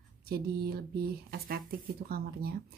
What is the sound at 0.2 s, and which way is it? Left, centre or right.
Speech, right.